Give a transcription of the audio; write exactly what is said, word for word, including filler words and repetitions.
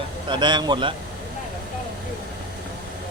แต่แดงหมดแล้ว